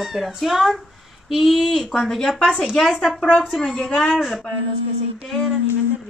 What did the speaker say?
Operación. Y cuando ya pase, ya está próxima en llegar, para los que se integran y ven el